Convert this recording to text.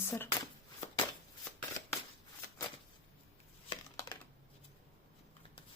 Sir.